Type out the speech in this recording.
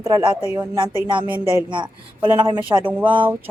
Ata yon. Naantay namin dahil nga wala na kayo masyadong wow.